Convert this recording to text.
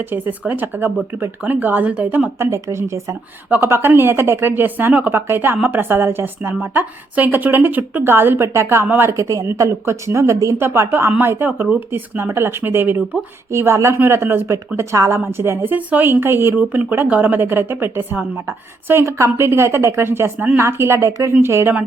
చేసేసుకొని చక్కగా బొట్లు పెట్టుకొని గాజులతో అయితే మొత్తం డెకరేషన్ చేశాను. ఒక పక్కన నేనైతే డెకరేట్ చేస్తున్నాను, ఒక పక్క అయితే అమ్మ ప్రసాదాలు చేస్తుంది అనమాట. సో ఇంకా చూడండి, చుట్టూ గాజులు పెట్టాక అమ్మవారికి అయితే ఎంత లుక్ వచ్చిందో. ఇంకా దీంతో పాటు అమ్మ అయితే ఒక రూపు తీసుకుందన్నమాట, లక్ష్మీదేవి రూపు. ఈ వరలక్ష్మి వ్రతం రోజు పెట్టుకుంటే చాలా మంచిది అనేసి. సో ఇంకా ఈ రూపుని కూడా గౌరమ్మ దగ్గర అయితే పెట్టేసాం అనమాట. సో ఇంకా కంప్లీట్గా అయితే డెకరేషన్ చేస్తున్నాను. నాకు ఇలా డెకరేషన్ చేయడం అంటే